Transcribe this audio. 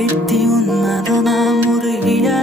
Tiun madana mur.